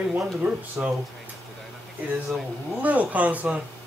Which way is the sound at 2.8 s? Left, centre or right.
Right.